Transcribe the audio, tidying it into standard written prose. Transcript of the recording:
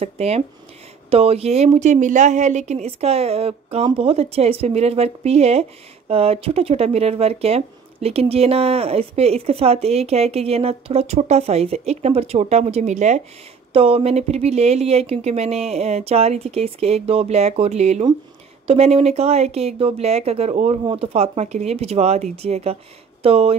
सकते हैं। तो ये मुझे मिला है, लेकिन इसका काम बहुत अच्छा है, इस पर मिरर वर्क भी है, छोटा छोटा मिरर वर्क है। लेकिन ये ना इस पर इसके साथ एक है कि ये ना थोड़ा छोटा साइज़ है, एक नंबर छोटा मुझे मिला है। तो मैंने फिर भी ले लिया है क्योंकि मैंने चाह रही थी कि इसके एक दो ब्लैक और ले लूँ। तो मैंने उन्हें कहा है कि एक दो ब्लैक अगर और हों तो फ़ातिमा के लिए भिजवा दीजिएगा। तो।